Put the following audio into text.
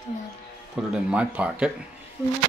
Put it in my pocket.